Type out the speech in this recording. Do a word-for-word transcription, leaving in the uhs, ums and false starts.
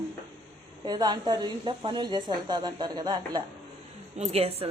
ఏదో అంటారు, ఇంట్లో పనులు చేసి వెళ్తుంది అంటారు కదా, అట్లా ముగ్గేస్తుంది.